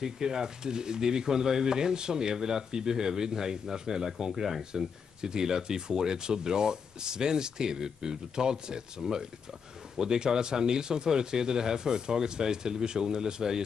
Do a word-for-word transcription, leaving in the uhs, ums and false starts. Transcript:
Tycker att det vi kunde vara överens om är väl att vi behöver i den här internationella konkurrensen se till att vi får ett så bra svenskt tv-utbud totalt sett som möjligt. Va? Och det är klart att Sam Nilsson företräder det här företaget, Sveriges Television eller Sveriges.